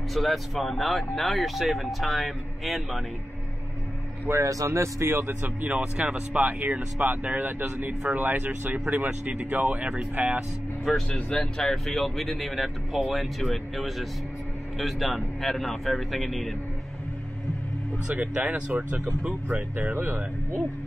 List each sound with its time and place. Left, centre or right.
0.1 s speech: centre
4.3 s speech: right
4.6 s speech: right
5.0 s speech: right
5.6 s speech: right
6.6 s speech: right
11.1 s speech: centre
11.6 s speech: centre
18.1 s speech: right
19.9 s speech: right